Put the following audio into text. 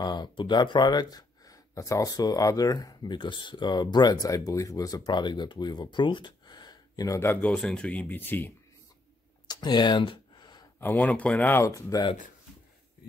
Put that product. That's also other, because breads, I believe, was a product that we've approved. You know, that goes into EBT. And I want to point out that